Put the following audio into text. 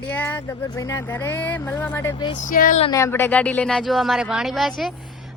ગબ્બરભાઈના ઘરે મળવા માટે સ્પેશિયલ અને આપણે ગાડી લઈને આ જો અમારે ભાણીબા છે.